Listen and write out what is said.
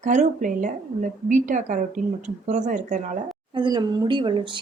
கருவேப்பிலையில் உள்ள beta carotene மற்றும் புரதம் இருக்கிறதுனால அது நம்ம முடி வளர்ச்சி.